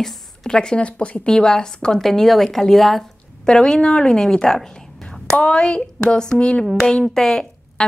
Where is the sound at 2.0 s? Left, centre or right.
Centre.